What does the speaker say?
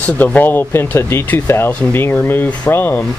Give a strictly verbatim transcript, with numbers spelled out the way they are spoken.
This is the Volvo Penta D two thousand being removed from